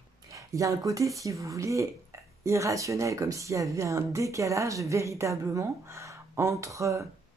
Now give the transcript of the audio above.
Il y a un côté, si vous voulez, irrationnel, comme s'il y avait un décalage véritablement entre